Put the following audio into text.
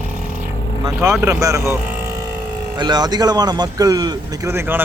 நான் காட்டுறேன் பாருங்கோ, அதில் அதிகளவான மக்கள் நிற்கிறதையும் காண.